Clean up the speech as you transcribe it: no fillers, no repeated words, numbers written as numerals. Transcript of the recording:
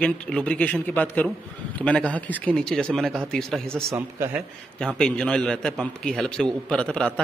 lubrication की बात करूं तो मैंने कहा कि इसके नीचे, जैसे मैंने कहा, तीसरा हिस्सा सम्प का है जहां पे इंजन ऑयल रहता है, पंप की हेल्प से वो ऊपर आता है, पर आता